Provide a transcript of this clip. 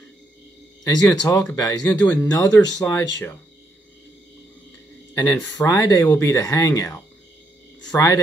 And he's going to talk about it. He's going to do another slideshow. And then Friday will be the hangout. Friday.